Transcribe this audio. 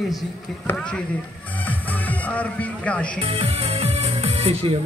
Che precede Arbi Gashi. Sì.